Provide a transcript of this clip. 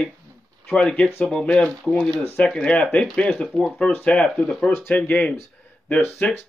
Try to get some momentum going into the second half. They finished the first half through the first 10 games. They're 6